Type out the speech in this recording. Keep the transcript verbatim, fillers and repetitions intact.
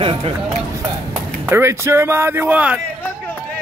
Everybody cheer him on if you want.